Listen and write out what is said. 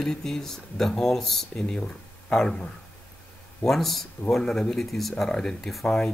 The holes in your armor. Once vulnerabilities are identified,